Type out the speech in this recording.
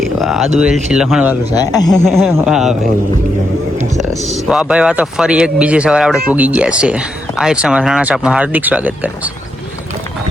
આદુ એલચી લહણ વાળું છે. વાહ ભાઈ, સરસ. વાહ ભાઈ વાહ. તો ફરી એક બીજી સવારે આપણે પૂગી ગયા છે. આહિર સમાજ રાણા સાહેબનું હાર્દિક સ્વાગત કરે છે.